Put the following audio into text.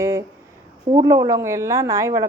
ஊரில் உள்ளவங்க எல்லாம் நாய் வளர்க்க.